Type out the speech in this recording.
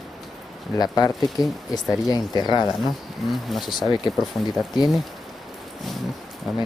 La parte que estaría enterrada, ¿no? No se sabe qué profundidad tiene.